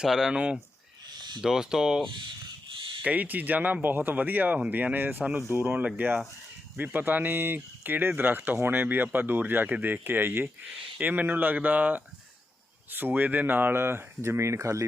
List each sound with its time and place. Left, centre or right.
0.0 s speech: centre
3.0 s speech: centre; by 14.8 s right